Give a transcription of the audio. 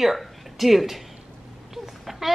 Dude.